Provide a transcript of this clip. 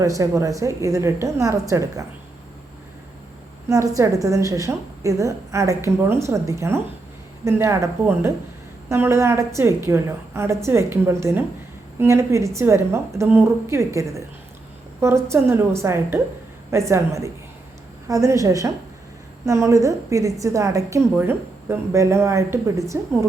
കുറേശ്ശെ കുറേശ്ശെ ഇതിലിട്ട് നിറച്ചെടുക്കാം. നിറച്ചെടുത്തതിന് ശേഷം ഇത് അടയ്ക്കുമ്പോഴും ശ്രദ്ധിക്കണം. ഇതിന്റെ അടപ്പ് കൊണ്ട് നമ്മളിത് അടച്ച് വെക്കുമല്ലോ, അടച്ച് വെക്കുമ്പോഴത്തേനും ഇങ്ങനെ പിരിച്ച് വരുമ്പം ഇത് മുറുക്കി വെക്കരുത്, കുറച്ചൊന്ന് ലൂസായിട്ട് വെച്ചാൽ മതി. അതിനുശേഷം നമ്മളിത് പിരിച്ചത് അടയ്ക്കുമ്പോഴും ഇത് ബലമായിട്ട് പിടിച്ച്.